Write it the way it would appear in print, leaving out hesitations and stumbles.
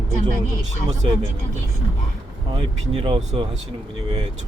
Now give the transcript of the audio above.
모종을 좀 심었어야 되는데, 아, 이 비닐하우스 하시는 분이 왜